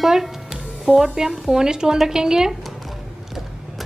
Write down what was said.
पर 4 पे हम 4 स्टोन रखेंगे।